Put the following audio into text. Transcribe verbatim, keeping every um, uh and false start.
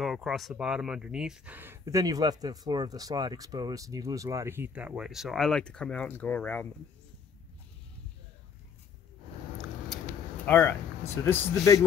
Go across the bottom underneath, but then you've left the floor of the slot exposed and you lose a lot of heat that way. So I like to come out and go around them. All right, so this is the big